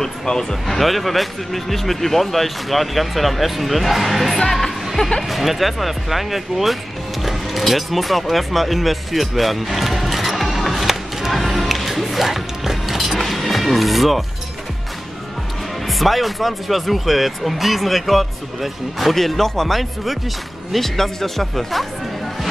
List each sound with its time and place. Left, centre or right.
0.0 s speech: centre
4.4 s music: centre
5.0 s speech: left
5.3 s music: centre
15.9 s speech: centre